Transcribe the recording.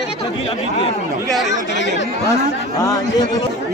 हाँ ये बोलो।